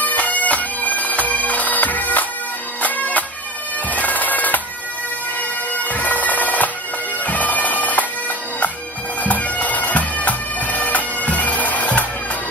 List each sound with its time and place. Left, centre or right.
0.0 s bagpipes: left
5.9 s bagpipes: left
9.2 s bagpipes: left